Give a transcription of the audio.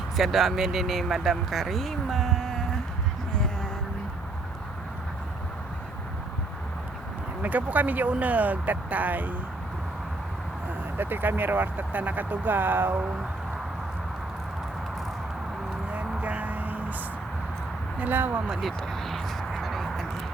Kadami din ni Madam Karima. Ayan. Nagkapo kami di uneg, tatay. Dati kami rawar tata nakatugaw. Ayan guys. Nalawa mo dito. Aray, ani.